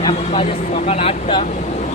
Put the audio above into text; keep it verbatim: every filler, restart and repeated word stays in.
এখন বাজে সকাল আটটা।